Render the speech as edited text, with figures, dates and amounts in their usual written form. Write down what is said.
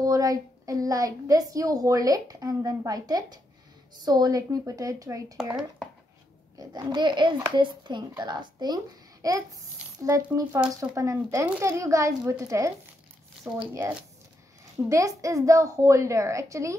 Right, like this, you hold it and then bite it. So let me put it right here. Okay, then there is this thing, the last thing. It's, let me first open and then tell you guys what it is. So yes, this is the holder. Actually.